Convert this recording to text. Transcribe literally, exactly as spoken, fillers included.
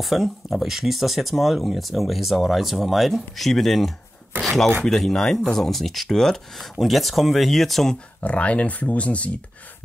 Offen, aber ich schließe das jetzt mal, um jetzt irgendwelche Sauerei zu vermeiden. Schiebe den Schlauch wieder hinein, dass er uns nicht stört. Und jetzt kommen wir hier zum reinen Flusensieb.